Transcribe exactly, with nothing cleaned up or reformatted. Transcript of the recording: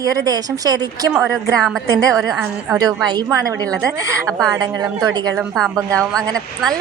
ഈ ഒരു ദേശം ശരിക്കും ഒരു ഗ്രാമത്തിന്റെ ഒരു ഒരു വൈബാണ് ഇവിടെ ഉള്ളത്. പാടങ്ങളും തൊടികളും പാമ്പുങ്കാവും അങ്ങനെ നല്ല.